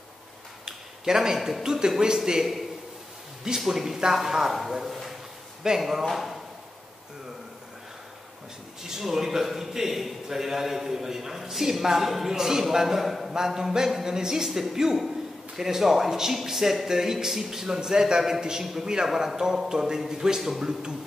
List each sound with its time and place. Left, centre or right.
0.7 s a sound: centre
1.6 s a man's voice: centre
3.4 s a man's voice: centre
8.8 s a man's voice: centre